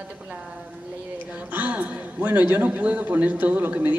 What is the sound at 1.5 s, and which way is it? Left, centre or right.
A woman's voice, right.